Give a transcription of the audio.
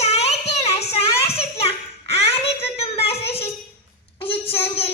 शाळेत गेला, शाळा शिकला आणि कुटुंबाचे शिक्षण केले.